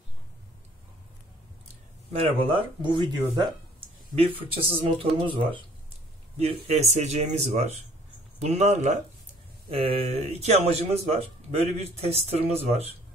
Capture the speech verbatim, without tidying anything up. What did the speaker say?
Merhabalar, bu videoda bir fırçasız motorumuz var. Bir E S C'miz var. Bunlarla e, iki amacımız var. Böyle bir tester'ımız var.